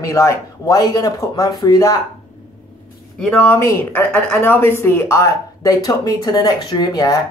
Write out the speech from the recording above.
Me? Like, why are you gonna put man through that? You know what I mean? And obviously, they took me to the next room, yeah.